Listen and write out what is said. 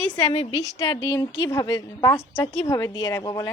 নিচে আমি 20টা ডিম কিভাবে, বাচ্চা কিভাবে দিয়ে রাখবো বলেন?